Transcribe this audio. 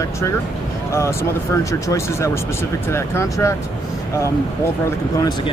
Trigger. Some other furniture choices that were specific to that contract. All of our other components, again,